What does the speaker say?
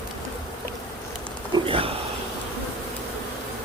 야.